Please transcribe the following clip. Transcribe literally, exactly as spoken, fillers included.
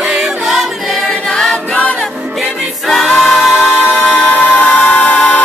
Loving there, and I'm gonna give me some.